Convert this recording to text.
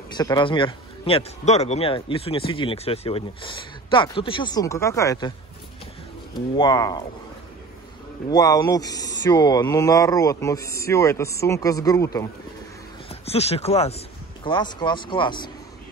50 размер. Нет, дорого, у меня лисуня светильник все сегодня. Так, тут еще сумка какая-то. Вау. Вау, ну все, ну народ, ну все, это сумка с Грутом. Слушай, класс, класс, класс, класс.